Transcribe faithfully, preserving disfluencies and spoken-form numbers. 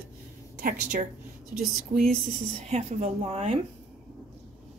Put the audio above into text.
Texture. So just squeeze, this is half of a lime.